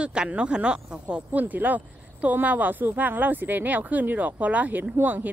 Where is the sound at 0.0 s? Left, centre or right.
Centre.